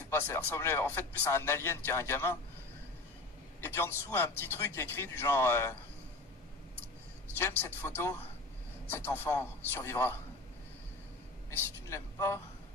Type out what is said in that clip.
Pas, ça ressemblait en fait plus à un alien qu'à un gamin. Et puis en dessous, un petit truc écrit du genre si tu aimes cette photo, cet enfant survivra. Mais si tu ne l'aimes pas,